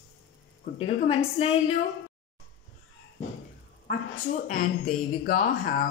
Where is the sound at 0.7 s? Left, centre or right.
Left.